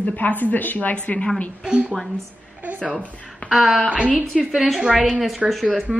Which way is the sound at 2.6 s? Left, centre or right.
Right.